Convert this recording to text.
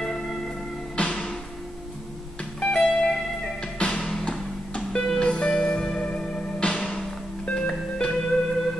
(no speech)